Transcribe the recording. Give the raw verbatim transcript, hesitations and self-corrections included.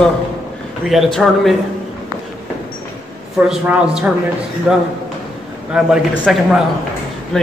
We got a tournament. First round of the tournament done. Now I'm about to get the second round.